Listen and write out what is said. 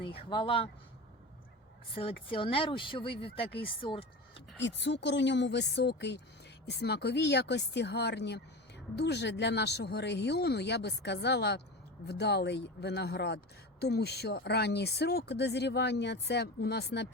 Хвала селекціонеру, що вивів такий сорт. І цукор у ньому високий, і смакові якості гарні. Дуже для нашого регіону, я би сказала, вдалий виноград, тому що ранній срок дозрівання — це у нас на